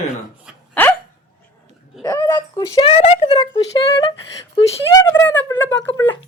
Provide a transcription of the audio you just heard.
ஆ? குஷாரா இருக்குதுடா, குஷாரா குஷியா இருக்குதுடா அந்த பிள்ளை பார்க்க பிள்ளை.